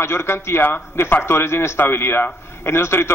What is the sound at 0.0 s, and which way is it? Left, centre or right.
A man's voice, left.